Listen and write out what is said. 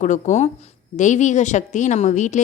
கொடுக்கும். தெய்வீக சக்தி நம்ம வீட்டிலே.